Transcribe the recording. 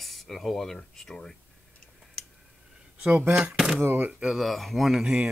A whole other story. So back to the one in hand.